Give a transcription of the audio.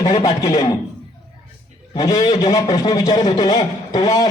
धडे पाठ केले यांनी. म्हणजे जेव्हा प्रश्न विचारत होतो ना, तेव्हा.